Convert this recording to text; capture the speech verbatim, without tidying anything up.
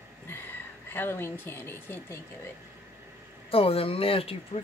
Halloween candy. Can't think of it. Oh, them nasty freaking.